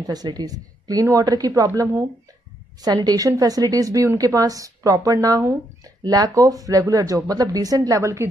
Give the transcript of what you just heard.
Facilities, clean water की problem हो, sanitation facilities भी उनके पास प्रॉपर ना हो, lack of regular job, मतलब डिसेंट लेवल की।